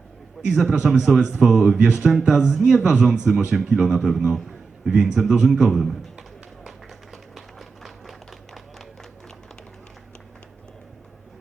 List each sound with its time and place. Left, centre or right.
0.4 s a man's voice: centre
6.7 s run: centre